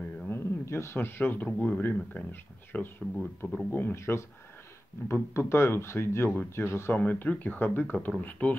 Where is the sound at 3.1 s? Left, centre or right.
Centre.